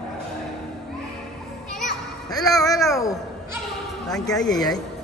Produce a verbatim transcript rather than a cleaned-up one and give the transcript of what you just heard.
Hello, hello. Đang chơi gì vậy?